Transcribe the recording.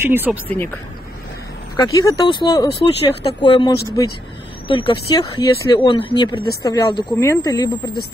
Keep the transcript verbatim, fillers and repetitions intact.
Не собственник. В каких это услов- случаях такое может быть? Только в тех, если он не предоставлял документы, либо предоставлял.